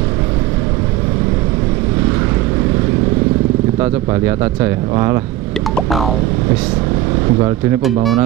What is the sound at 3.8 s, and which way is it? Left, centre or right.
Speech, centre.